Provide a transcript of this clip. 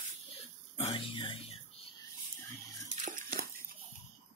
Ay, ay, ay.